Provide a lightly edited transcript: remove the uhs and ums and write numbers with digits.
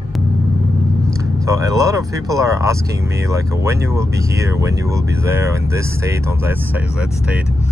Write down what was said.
So a lot of people are asking me like, when you will be here, when you will be there, in this state, on that state, that state.